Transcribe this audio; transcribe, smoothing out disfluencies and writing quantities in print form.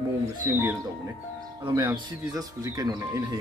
ꯃꯑꯣꯡꯗ ꯁꯦꯝꯒꯦꯅ ꯇꯧꯕꯅꯦ꯫ ꯑꯗꯣ ꯃꯌꯥꯝ, ꯁꯤꯗꯤ ꯖꯁ ꯍꯧꯖꯤꯛ ꯀꯩꯅꯣꯅꯦ, ꯑꯩꯅ ꯍꯌꯦꯡ꯫